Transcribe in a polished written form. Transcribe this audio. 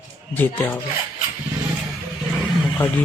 যেতে হবে। মুখার্জি।